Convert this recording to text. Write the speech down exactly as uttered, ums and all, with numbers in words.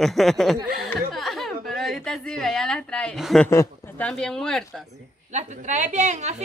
Pero ahorita sí, ya las trae. Están bien muertas. Las trae bien así.